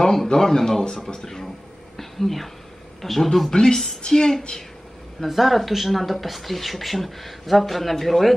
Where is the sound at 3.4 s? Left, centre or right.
Left.